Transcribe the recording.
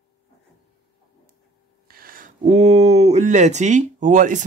والتي هو الاسم.